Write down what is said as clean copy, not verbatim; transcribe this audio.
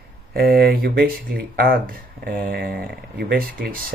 You basically